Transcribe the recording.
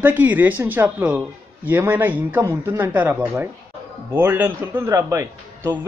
ఇంతకీ రేషన్ షాప్లో ఏమైనా ఇన్కమ్ ఉంటుందంటారా బాబాయ్? బోల్డ్ ఎంత ఉంటుందిరా అబ్బాయి.